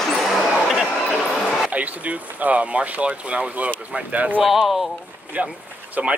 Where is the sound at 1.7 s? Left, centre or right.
Right.